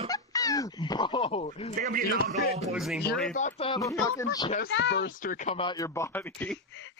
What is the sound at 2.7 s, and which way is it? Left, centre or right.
Speech, centre.